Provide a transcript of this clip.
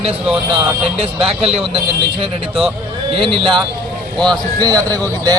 ಒಂದು 10 ಡೇಸ್ ಬ್ಯಾಕಲ್ಲಿ ಒಂದು ನನಗೆ ಇನ್ಸಿಡೆಂಟ್ ನಡೀತು. ಏನಿಲ್ಲ, ಸಿದ್ಧಗಂಗಾ ಜಾತ್ರೆಗೆ ಹೋಗಿದ್ದೆ.